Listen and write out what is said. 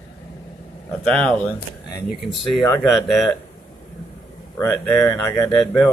1,000, and you can see I got that right there, and I got that bell.